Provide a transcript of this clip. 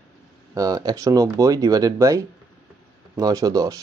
190 divided by 910।